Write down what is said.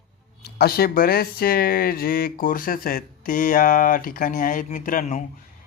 असे बरेचसे जे कोर्सेस आहेत ते या ठिकाणी आहेत मित्रांनो.